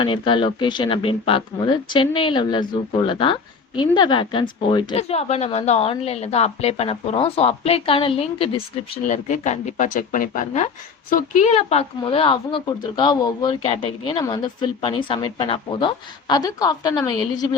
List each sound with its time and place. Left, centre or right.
0.0 s speech: centre